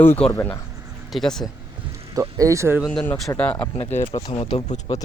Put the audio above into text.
কেউই করবে না, ঠিক আছে? তো এই শরীরবন্ধের নকশাটা আপনাকে প্রথমত ভোজপত্র।